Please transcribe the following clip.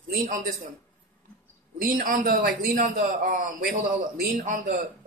Lean on this one. Lean on the, wait, hold on, hold on. Lean on the.